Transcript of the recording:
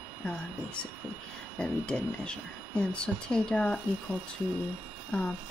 basically, that we did measure. And so theta equal to